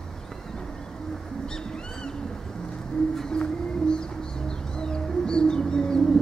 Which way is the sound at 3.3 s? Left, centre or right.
Left.